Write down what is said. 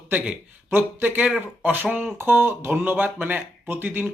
প্রত্যেকের অসংখ্য ধন্যবাদ। মানে প্রতিদিন।